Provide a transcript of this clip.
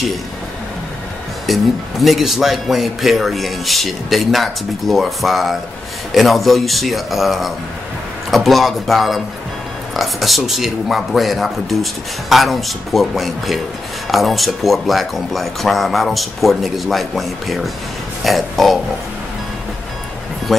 Shit. And niggas like Wayne Perry ain't shit. They not to be glorified. And although you see a blog about him associated with my brand, I produced it. I don't support Wayne Perry. I don't support black on black crime. I don't support niggas like Wayne Perry at all.